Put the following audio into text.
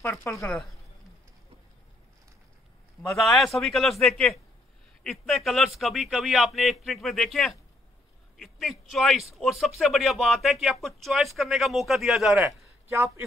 Purple colour. मजा आया सभी कलर्स देख के? इतने कलर्स कभी कभी आपने एक प्रिंट में देखे हैं? इतनी चॉइस, और सबसे बढ़िया बात है कि आपको चॉइस करने का मौका दिया जा रहा है कि आप।